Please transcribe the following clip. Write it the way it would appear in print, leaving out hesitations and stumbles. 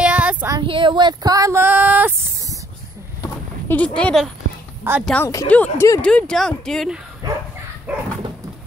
Yes, I'm here with Carlos. You just did a dunk. Dude, dunk, dude.